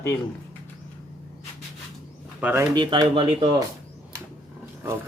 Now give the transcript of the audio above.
Para hindi tayo malito. Okay.